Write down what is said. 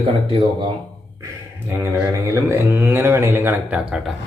Connect ചെയ്ത് നോക്കാം. എങ്ങനെ വേണമെങ്കിലും കണക്ട് ആക്കാം കേട്ടോ.